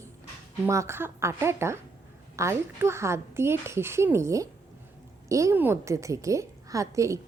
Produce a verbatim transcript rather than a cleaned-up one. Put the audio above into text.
মাখা আটাটা আর একটু হাত দিয়ে ঠেসে নিয়ে এর মধ্যে থেকে হাতে।